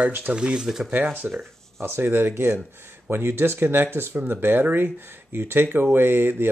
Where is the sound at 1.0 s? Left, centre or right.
Right.